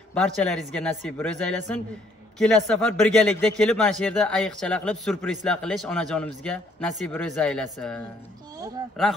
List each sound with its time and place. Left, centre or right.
0.1 s a man's voice: centre